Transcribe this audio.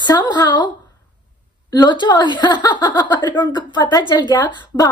Somehow लोचा हो गया और उनको पता चल गया।